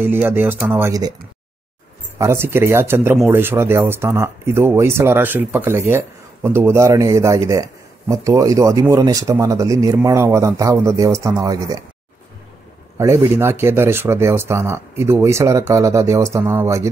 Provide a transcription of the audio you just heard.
ಶೈಲಿಯ ದೇವಸ್ಥಾನವಾಗಿದೆ. ಅರಸೀಕೆರೆಯ ಚಂದ್ರಮೌಳೇಶ್ವರ ದೇವಸ್ಥಾನ ಇದು ಹೊಯ್ಸಳರ ಶಿಲ್ಪಕಲೆಗೆ ಒಂದು ಉದಾಹರಣೆ ಇದಾಗಿದೆ ಮತ್ತು ಇದು 13ನೇ ಶತಮಾನದಲ್ಲಿ ನಿರ್ಮಾಣವಾದಂತಹ ಒಂದು ದೇವಸ್ಥಾನವಾಗಿದೆ. ಹಳೇಬೀಡಿನ ಕೇದಾರೇಶ್ವರ ದೇವಸ್ಥಾನ ಇದು ಹೊಯ್ಸಳರ ಕಾಲದ ದೇವಸ್ಥಾನವಾಗಿದ್ದು.